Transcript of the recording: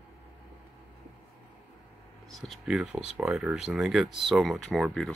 Such beautiful spiders, and they get so much more beautiful.